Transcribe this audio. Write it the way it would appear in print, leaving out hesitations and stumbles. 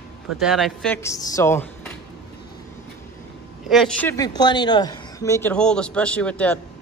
But that I fixed, so it should be plenty to make it hold, especially with that